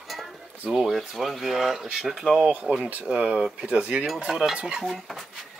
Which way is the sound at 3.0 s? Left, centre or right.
Centre.